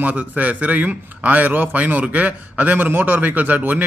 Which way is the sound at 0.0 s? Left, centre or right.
Right.